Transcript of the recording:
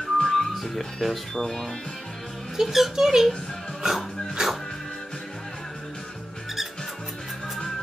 Does he get pissed for a while? Kitty, kitty.